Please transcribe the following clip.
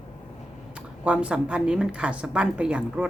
ความสัมพันธ์นี้มันขาดสะบั้นไปอย่างรวด